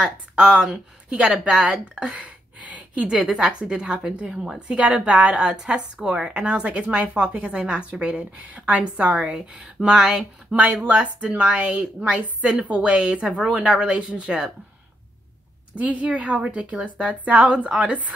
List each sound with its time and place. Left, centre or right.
0.0 s a woman's voice: centre
3.3 s a woman's voice: centre
9.8 s a woman's voice: centre
11.0 s a woman's voice: right
15.9 s a woman's voice: right